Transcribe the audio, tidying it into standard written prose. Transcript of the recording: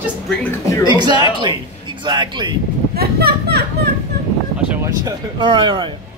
Just bring the computer over. Exactly. Exactly. Watch out, watch out. All right, all right.